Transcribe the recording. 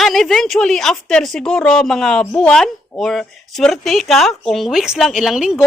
And eventually, after siguro mga buwan or swerte ka, kung weeks lang, ilang linggo,